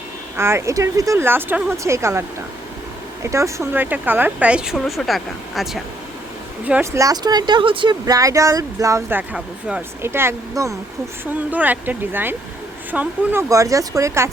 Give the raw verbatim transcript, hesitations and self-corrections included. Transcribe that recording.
আর এটার ভিতর last one হচ্ছে এই কালারটা, এটাও সুন্দর একটা কালার, প্রাইস ষোলোশো টাকা। আচ্ছা viewers, last one এটা হচ্ছে ব্রাইডাল ব্লাউজ দেখাবো ভিউয়ার্স। এটা একদম খুব সুন্দর একটা ডিজাইন, সম্পূর্ণ গর্জাস করে কাজ।